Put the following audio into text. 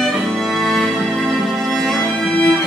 (no speech)